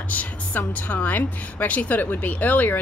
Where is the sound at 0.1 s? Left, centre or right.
Left.